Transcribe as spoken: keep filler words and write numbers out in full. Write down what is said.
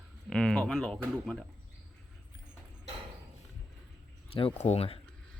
อืม เพราะมันหล่อขึ้นลูกมันแล้ว แล้วโครงอ่ะ